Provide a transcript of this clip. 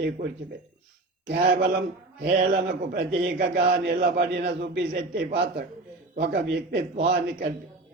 చేకూర్చిపెట్టి కేవలం హేళనకు ప్రతీకగా నిలబడిన సుబ్బిశెట్టి పాత్ర ఒక వ్యక్తిత్వాన్ని కల్పి.